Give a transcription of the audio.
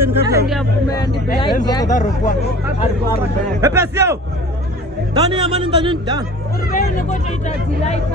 Ndiyabvumela ndi blind. Epesio. Dani amani ndani dan. Uri vhe ni khou tou ita dzi life.